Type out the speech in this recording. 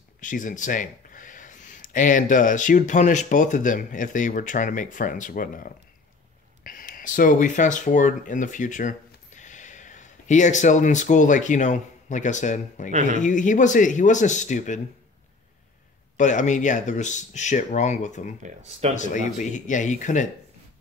She's insane. And she would punish both of them if they were trying to make friends or whatnot. So we fast forward in the future. He excelled in school, like, you know, like I said, like he wasn't stupid. But I mean, yeah, there was shit wrong with him. Yeah, stunted. Like, he couldn't.